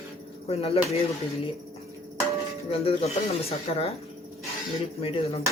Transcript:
கொஞ்சம் நல்லா வேகட்டும். இதுலேயே வெந்ததுக்கப்புறம் நம்ம சர்க்கரை, மில்க் மேடு இதெல்லாம்.